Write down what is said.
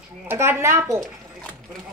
I got an apple.